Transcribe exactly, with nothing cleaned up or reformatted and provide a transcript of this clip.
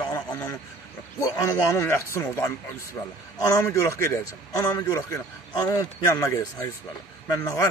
Ana, anamı, bu anamın yatsın orada Yusuf. Anamı görək eləyəcəm. Anamı görək eləyəcəm. Anamın yanına gəlsin Yusuf. Mən nə.